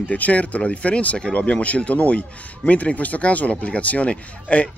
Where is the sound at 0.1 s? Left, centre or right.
Left.